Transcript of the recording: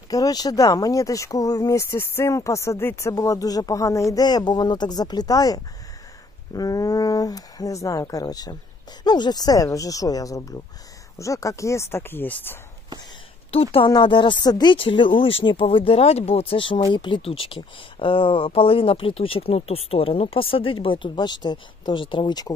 Короче, да, монеточку вместе з цим посадити, це була дуже погана ідея, бо воно так заплітає. Не знаю, короче. Ну, вже все, вже що я зроблю? Вже як є, так є. Тут треба розсадити, лишнє повидирати, бо це ж мої плітучки. Половина плітучок, ну, ту сторону посадити, бо я тут, бачите, теж травичку.